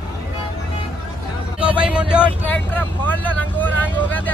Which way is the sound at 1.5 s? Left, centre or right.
Centre.